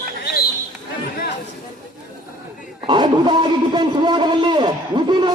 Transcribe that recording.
ಅದ್ಭುತವಾಗಿ ಡಿಫೆನ್ಸ್ ವಿಭಾಗದಲ್ಲಿ ನಿತಿನ್.